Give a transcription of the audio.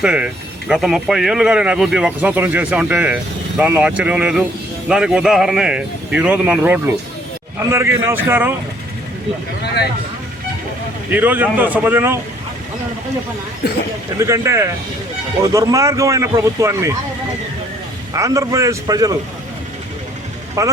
గత 30 ఏళ్ళుగా లేని అభివృద్ధి ఒక సంవత్సరం చేసామంటే దానిలో ఆశ్చర్యం లేదు. దానికి ఉదాహరణే ఈరోజు మన రోడ్లు. అందరికీ నమస్కారం. ఈరోజు ఎంతో శుభదినం. ఎందుకంటే ఒక దుర్మార్గమైన ప్రభుత్వాన్ని ఆంధ్రప్రదేశ్ ప్రజలు.